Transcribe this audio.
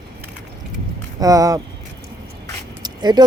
এটা।